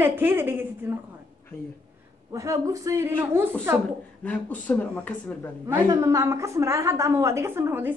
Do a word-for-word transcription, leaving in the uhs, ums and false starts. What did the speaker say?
Inaad teyda dhegeysatid marka hore. Haye. Waxbaa guf soo yidhi inaan uunsisaa U samir naag, u samir ama ka samir baa la yidhi. Ma ma ma ma ka samir aan hadda ama waad iga samir, waad.